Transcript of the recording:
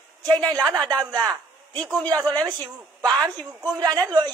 ချိန်တိုင်းလာတာတောင်းလား။ ဒီကွန်ပျူတာဆိုလည်းမရှိဘူး၊ ဘာမှမရှိဘူး။ ကွန်ပျူတာနဲ့သူတို့။